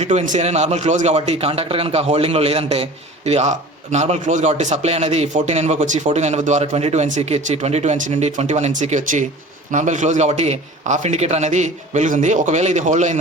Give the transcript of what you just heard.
22 NC అనేది normal close కాబట్టి contactor కనుక హోల్డింగ్లో లేదంటే ఇది నార్మల్ క్లోజ్ కాబట్టి సప్లై అనేది 14 NOకి వచ్చి 14 NO ద్వారా 22 NCకి వచ్చి 22 NC నుండి 21 NCకి వచ్చి నార్మల్ క్లోజ్ కాబట్టి ఆఫ్ ఇండికేటర్ అనేది వెలుగుతుంది. ఒకవేళ ఇది హోల్డ్.